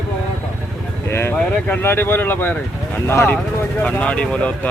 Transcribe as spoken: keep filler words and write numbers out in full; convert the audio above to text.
ഏ പയറ് കണ്ണാടി പോലുള്ള പയറ്. കണ്ണാടി കണ്ണാടി പോലത്തെ.